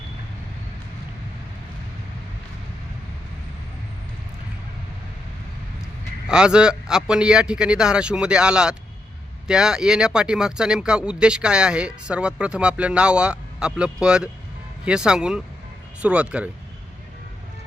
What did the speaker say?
आज आपण या ठिकाणी धाराशिवमध्ये आलात, त्या येण्यापाठीमागचा नेमका उद्देश काय आहे? सर्वात प्रथम आपलं नाव, आपलं पद हे सांगून सुरुवात करावी.